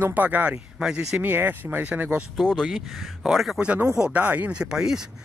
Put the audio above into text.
Não pagarem mais ICMS, mais esse negócio todo aí, a hora que a coisa não rodar aí nesse país,